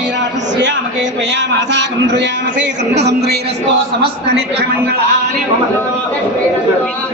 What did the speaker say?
శ్రియామకే త్వయామాసాకం ధ్రుయామసే సంతసం శ్రీరస్తో సమస్త నిత్యమంగళాని భవంతు.